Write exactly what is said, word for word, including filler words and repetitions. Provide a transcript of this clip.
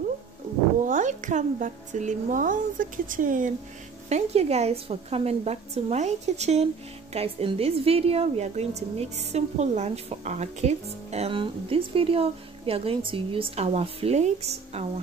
Welcome back to Lemonza Kitchen. Thank you guys for coming back to my kitchen. Guys, in this video we are going to make simple lunch for our kids. Um this video we are going to use our flakes, our